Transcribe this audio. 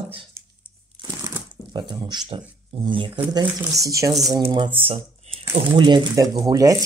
Потому что некогда этим сейчас заниматься. Гулять так гулять.